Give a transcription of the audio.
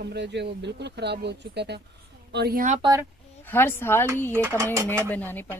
कमरा जो है वो बिल्कुल ख़राब हो चुका था और यहाँ पर हर साल ही ये कमरे नए बनाने पड़ते।